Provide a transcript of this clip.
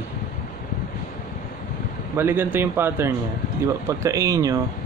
Bali ganito yung pattern niya. Di ba? Pagka A nyo,